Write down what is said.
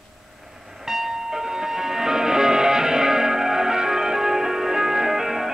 (no speech)